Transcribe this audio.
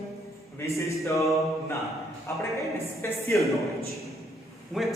વિશિષ્ટ જ્ઞાન. આપણે કહીએ ને સ્પેશિયલ નોલેજ. હું એક